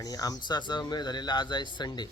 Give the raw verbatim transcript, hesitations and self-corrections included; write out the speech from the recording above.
आणि आमचा असं मेळ झालेला, आज आहे संडे.